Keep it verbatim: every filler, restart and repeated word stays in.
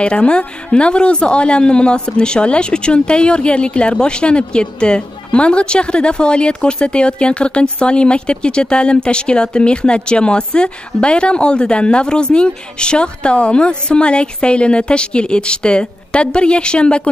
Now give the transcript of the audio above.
Bayrami Navro'zi olamni munosib nishonlash uchun tayyorgarliklar boshlanib ketdi. Mang'it shahrida faoliyat ko'rsatayotgan qirqinchi sonli maktabgacha ta'lim tashkiloti mehnat jamoasi bayram oldidan Navro'zning shoh taomi sumalak saylini tashkil etishdi. Tadbir yakshanba kuni.